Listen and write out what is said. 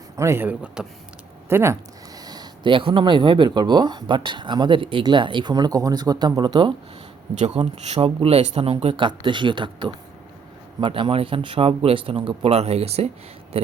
আমরা এইভাবে বের করতাম, তাই না? তো এখন আমরা এইভাবে বের করবো, বাট আমাদের এগুলা এই ফর্মুলা কখন ইউজ করতাম বলো তো? যখন সবগুলো স্থানাঙ্ক কার্তেশীয় থাকতো। বাট আমার এখানে সবগুলো স্থানাঙ্ক পোলার হয়ে গেছে। তাই।